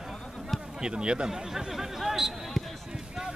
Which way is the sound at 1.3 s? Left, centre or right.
Centre.